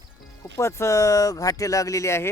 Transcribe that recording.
खूपच घाटे लागलेली आहे.